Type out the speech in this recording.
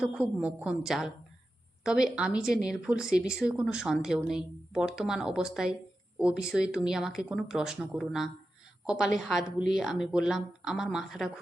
তো খুব মোক্ষম চাল। তবে আমি যে নির্ভুল সে বিষয়ে কোনো সন্দেহ নেই। বর্তমান অবস্থায় ও বিষয়ে তুমি আমাকে কোনো প্রশ্ন করো না। কপালে হাত বুলিয়ে আমি বললাম, আমার মাথাটা।